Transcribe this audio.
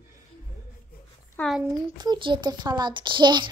Ah, não podia ter falado que era.